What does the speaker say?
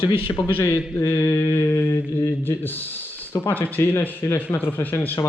Oczywiście powyżej 100 paczek czy ileś metrów sześciennych trzeba.